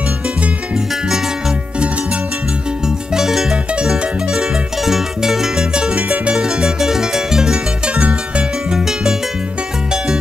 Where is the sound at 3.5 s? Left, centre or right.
Centre.